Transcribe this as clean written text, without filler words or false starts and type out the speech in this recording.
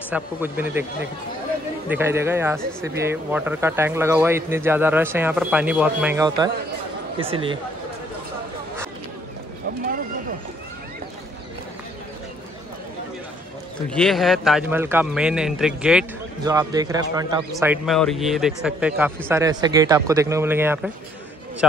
से आपको कुछ भी नहीं दिखाई देगा। यहाँ से सिर्फ ये वाटर का टैंक लगा हुआ है। इतनी ज़्यादा रश है यहाँ पर, पानी बहुत महंगा होता है इसीलिए। तो ये है ताजमहल का main entry gate जो आप देख रहे हैं front of side में। और ये देख सकते हैं काफ़ी सारे ऐसे गेट आपको देखने को मिलेंगे यहाँ पे।